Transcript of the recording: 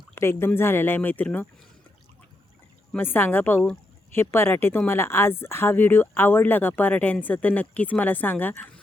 एकदम झालेला आहे मैत्रिणी. मग सांगा पाहू, हे पराठे तुम्हाला आज हा व्हिडिओ आवडला का पराठ्यांचा, तर नक्कीच मला सांगा.